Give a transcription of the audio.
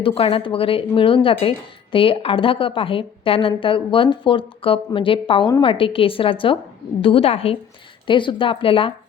दुकानात वगैरे मिळून जाते, ते अर्धा कप आहे. त्यानंतर 1/4 कप म्हणजे पाऊण वाटी केसराचं दूध आहे, ते सुद्धा आपल्याला.